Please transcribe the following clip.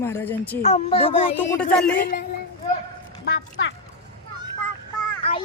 महाराजांची. दोघं, तू कुठे चालली? बाप्पा.